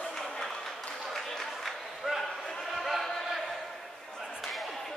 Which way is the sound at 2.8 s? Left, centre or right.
Centre.